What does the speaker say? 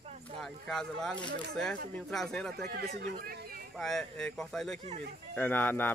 Lá em casa lá, não deu certo, vim trazendo até que decidimos cortar ele aqui mesmo. É na